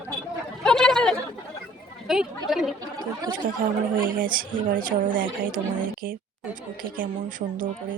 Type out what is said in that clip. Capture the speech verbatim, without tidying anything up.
তো ফুচকা খাওয়া আমার হয়ে গেছে, এবারে চলো দেখাই তোমাদেরকে পুচকুকে কেমন সুন্দর করে।